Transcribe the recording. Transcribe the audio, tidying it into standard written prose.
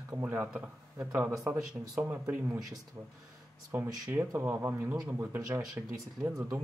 Аккумуляторах. Это достаточно весомое преимущество. С помощью этого вам не нужно будет в ближайшие 10 лет задумываться.